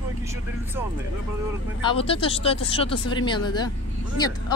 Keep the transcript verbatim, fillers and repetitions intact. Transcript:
Еще дореволюционные, но я правда его разбомбили. А вот это что? Это что-то современное, да? Нет.